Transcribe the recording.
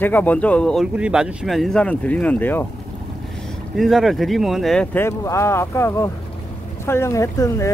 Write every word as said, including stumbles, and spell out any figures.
제가 먼저 얼굴이 마주치면 인사는 드리는데요. 인사를 드리면, 예, 대부분, 아, 아까 그 촬영했던, 예,